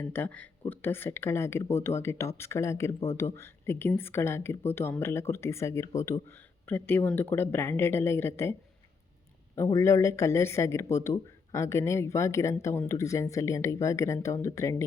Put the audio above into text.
ಅಂತ ಕುರ್ತಾ ಸೆಟ್ಗಳಾಗಿರ್ಬೋದು, ಹಾಗೆ ಟಾಪ್ಸ್ಗಳಾಗಿರ್ಬೋದು, ಲೆಗ್ಗಿನ್ಸ್ಗಳಾಗಿರ್ಬೋದು, ಅಂಬ್ರೆಲಾ ಕುರ್ತೀಸ್ ಆಗಿರ್ಬೋದು, ಪ್ರತಿಯೊಂದು ಕೂಡ ಬ್ರ್ಯಾಂಡೆಡಲ್ಲೇ ಇರುತ್ತೆ. ಒಳ್ಳೊಳ್ಳೆ ಕಲರ್ಸ್ ಆಗಿರ್ಬೋದು, ಹಾಗೆಯೇ ಇವಾಗಿರೋಂಥ ಒಂದು ಡಿಸೈನ್ಸಲ್ಲಿ, ಅಂದರೆ ಇವಾಗಿರೋಂಥ ಒಂದು ಟ್ರೆಂಡಿಂಗ್.